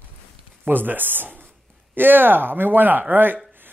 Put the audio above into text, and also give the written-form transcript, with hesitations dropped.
Was this. Yeah, I mean, why not, right?